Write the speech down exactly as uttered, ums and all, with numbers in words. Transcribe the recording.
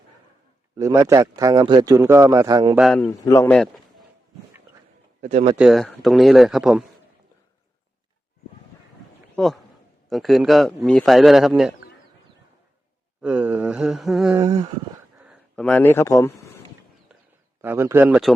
หรือมาจากทางอำเภอจุนก็มาทางบ้านล่องแมด ก็จะมาเจอตรงนี้เลยครับผม โอ้กลางคืนก็มีไฟด้วยนะครับเนี่ย เออ ประมาณนี้ครับผม พาเพื่อนๆมาชม